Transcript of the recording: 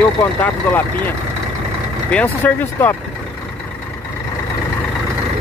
O contato do Lapinha. Pensa o serviço top.